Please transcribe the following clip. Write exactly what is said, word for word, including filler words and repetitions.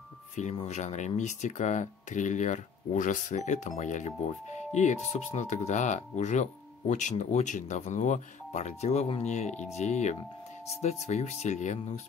Фильмы в жанре мистика, триллер, ужасы — это моя любовь. И это, собственно, тогда уже очень-очень давно породило во мне идеи создать свою вселенную с